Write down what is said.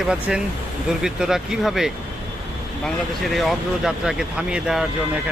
পাচ্ছেন দুর্বৃত্তরা কিভাবে বাংলাদেশের এই অগ্রযাত্রাকে থামিয়ে দেওয়ার জন্য এখানে।